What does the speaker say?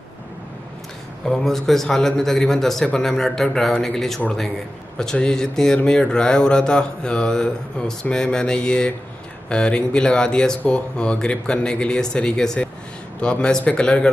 अब हम उसको इस हालत में तकरीबन 10 से 15 मिनट तक ड्राई होने के लिए छोड़ देंगे। अच्छा जी, जितनी देर में ये ड्राई हो रहा था उसमें मैंने ये रिंग भी लगा दिया इसको ग्रिप करने के लिए इस तरीके से। तो अब मैं इस पर कलर कर।